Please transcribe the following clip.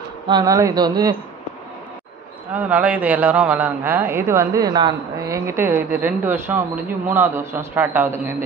அதனால் இது எல்லோரும் வளருங்க. இது வந்து நான் என்கிட்ட இது 2 வருஷம் முடிஞ்சு 3வது வருஷம் ஸ்டார்ட் ஆகுதுங்க இந்த.